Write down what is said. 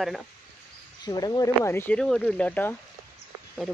വരണം. പക്ഷെ ഇവിടെ ഒരു മനുഷ്യർ പോലും ഇല്ല കേട്ടോ. ഒരു.